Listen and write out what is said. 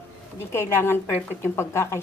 Hindi kailangan perfect yung pagkakay.